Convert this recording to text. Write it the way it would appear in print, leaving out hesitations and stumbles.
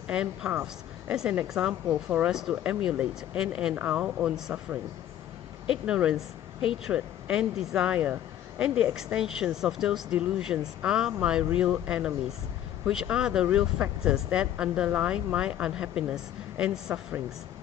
And paths as an example for us to emulate and end our own suffering. Ignorance, hatred, and desire, and the extensions of those delusions are my real enemies, which are the real factors that underlie my unhappiness and sufferings.